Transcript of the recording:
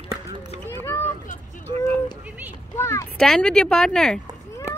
0, 2, 1. Stand with your partner.